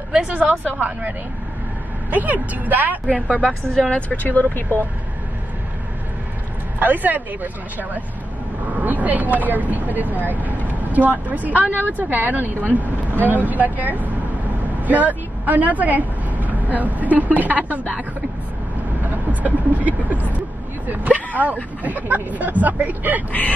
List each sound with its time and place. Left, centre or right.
0.3 s speech: right
2.0 s speech: right
3.3 s a woman's voice: left
4.1 s speech: left
6.8 s speech: right
8.6 s speech: right
19.0 s speech: right